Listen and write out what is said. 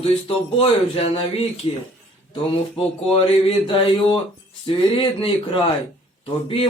З тобою вже навіки, тому в покорі віддаю свій рідний край. Тобі.